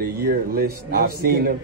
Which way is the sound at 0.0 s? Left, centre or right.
Right.